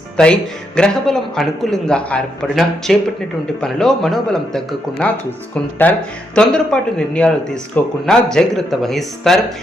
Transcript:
గ్రహబలం అనుకూలంగా ఏర్పడిన చేపట్టినటువంటి పనిలో మనోబలం తగ్గకుండా చూసుకుంటారు. తొందరపాటు నిర్ణయాలు తీసుకోకుండా జాగ్రత్త వహిస్తారు.